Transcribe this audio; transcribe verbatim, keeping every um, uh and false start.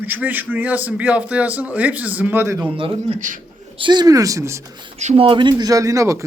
üç beş gün yatsın, bir hafta yatsın, hepsi zımba dedi onların üç. Siz bilirsiniz. Şu mavinin güzelliğine bakın.